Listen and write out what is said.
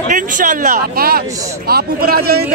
इंशाअल्लाह। आप ऊपर आ जाए।